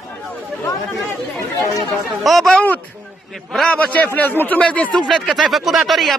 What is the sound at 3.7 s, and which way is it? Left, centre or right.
Speech, left.